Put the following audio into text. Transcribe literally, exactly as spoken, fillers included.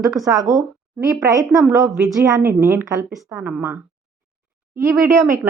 ముందుకు సాగు. నీ ప్రయత్నంలో విజయాన్ని నేను కల్పిస్తానమ్మా. ఈ వీడియో మీకు.